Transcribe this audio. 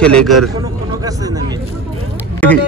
लेकर।